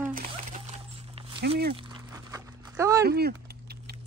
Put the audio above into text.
Come here. Come on. Come here.